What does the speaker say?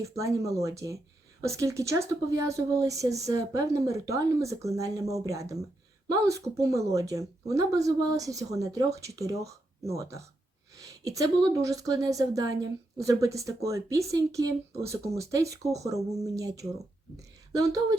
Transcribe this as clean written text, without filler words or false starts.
В плані мелодії, оскільки часто пов'язувалися з певними ритуальними заклинальними обрядами. Мали скупу мелодію, вона базувалася всього на трьох-чотирьох нотах. І це було дуже складне завдання – зробити з такої пісеньки високомистецьку хорову мініатюру. Леонтович.